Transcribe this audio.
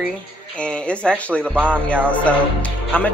And it's actually the bomb, y'all. So I'm gonna